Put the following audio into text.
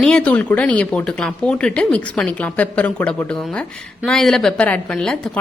தனியாத்தூள் கூட நீங்கள் போட்டுக்கலாம். போட்டுட்டு மிக்ஸ் பண்ணிக்கலாம். பெப்பரும் கூட போட்டுக்கோங்க. நான் இதில் பெப்பர் ஆட் பண்ணல.